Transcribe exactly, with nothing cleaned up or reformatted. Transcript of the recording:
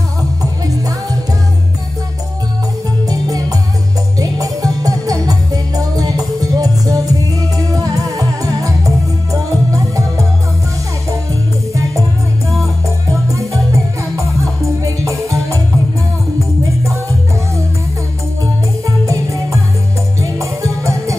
Wis taun-taunan aku oleh dadi preman, pengen tobat tenan ben oleh bojo biduan. Lompat apa lompat kadang lirih kadang lengkok, dongano ben kapok aku pengen oleh trimo. Wis taun-taunan aku oleh dadi preman, pengen tobat.